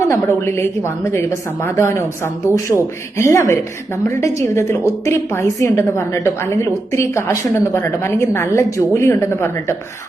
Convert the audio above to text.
നമ്മുടെ ഉള്ളിലേക്ക് വന്നു കഴിയുമ്പോൾ സമാധാനവും സന്തോഷവും എല്ലാം വരും. നമ്മളുടെ ജീവിതത്തിൽ ഒത്തിരി പൈസയുണ്ടെന്ന് പറഞ്ഞിട്ടും, അല്ലെങ്കിൽ ഒത്തിരി കാശുണ്ടെന്ന് പറഞ്ഞിട്ടും, അല്ലെങ്കിൽ നല്ല ജോലിയുണ്ടെന്ന് പറഞ്ഞിട്ടും